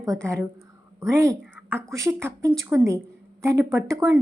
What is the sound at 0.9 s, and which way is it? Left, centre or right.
A woman's voice, centre.